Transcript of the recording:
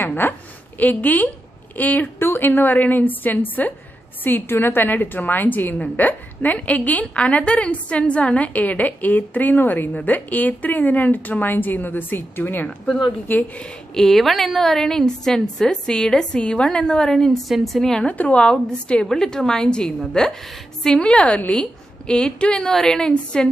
ആണ്. Again A2 എന്ന് പറയുന്ന ഇൻസ്റ്റൻസ് C2-നെ തന്നെ ഡിറ്റർമൈൻ ചെയ്യുന്നുണ്ട്. Then again another instance ആണ് എയുടെ A3 എന്ന് പറയുന്നത്. A3 എന്തിനാണ് ഡിറ്റർമൈൻ ചെയ്യുന്നത്? C2-നെയാണ്. അപ്പോൾ നോക്കിക്കേ, A1 എന്ന് പറയുന്ന ഇൻസ്റ്റൻസ് സിയുടെ C1 എന്ന് പറയുന്ന ഇൻസ്റ്റൻസിനെയാണ് throughout this table determine ചെയ്യുന്നത്. സിമിലർലി A2 എന്ന് പറയുന്ന ഇൻസ്റ്റൻസ്.